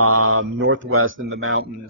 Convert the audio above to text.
Northwest in the mountains.